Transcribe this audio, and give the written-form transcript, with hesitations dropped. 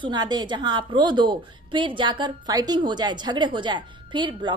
सुना दे, जहां आप रो दो, फिर जाकर फाइटिंग हो जाए, झगड़े हो जाए, फिर ब्लॉक।